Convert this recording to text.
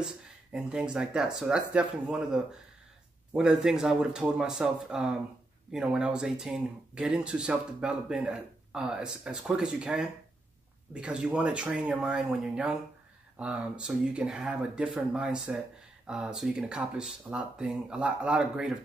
And things like that. So that's definitely one of the things I would have told myself, you know, when I was 18, get into self-development as quick as you can, because you want to train your mind when you're young, so you can have a different mindset, so you can accomplish a lot of greater.